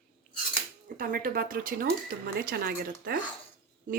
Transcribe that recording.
Tomato Baat ರುಚಿನೂ ತುಂಬಾ ಚೆನ್ನಾಗಿರುತ್ತೆ.